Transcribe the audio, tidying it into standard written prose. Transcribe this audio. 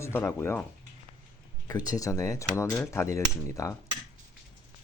더라고요. 교체 전에 전원을 다 내려줍니다.